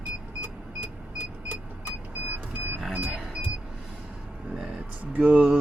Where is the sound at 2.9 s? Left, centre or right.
Right.